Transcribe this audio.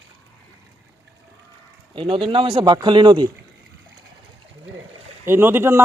এই নদীর নাম হচ্ছে বাঁকখালী নদী। এই নদীটার নাম।